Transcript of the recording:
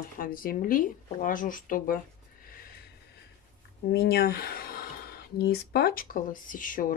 от земли. Положу, чтобы у меня не испачкалось еще.